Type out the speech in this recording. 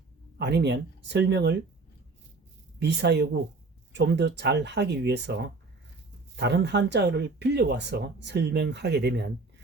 아니면 설명을 미사여구 좀 더 잘 하기 위해서 다른 한자어를 빌려와서 설명하게 되면